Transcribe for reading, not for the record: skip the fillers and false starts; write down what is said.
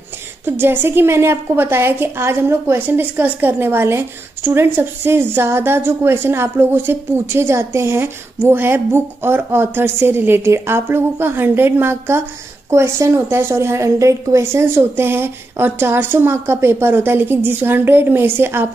तो जैसे कि मैंने आपको बताया कि आज हम लोग क्वेश्चन डिस्कस करने वाले हैं। स्टूडेंट, सबसे ज़्यादा जो क्वेश्चन आप लोगों से पूछे जाते हैं वो है बुक और ऑथर से रिलेटेड। आप लोगों का 100 मार्क का क्वेश्चन होता है, सॉरी 100 क्वेश्चंस होते हैं और 400 मार्क का पेपर होता है। लेकिन जिस 100 में से आप